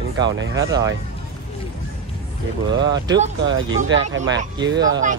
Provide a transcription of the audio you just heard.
Cầu này hết rồi. Chỉ bữa trước diễn ra khai mạc với.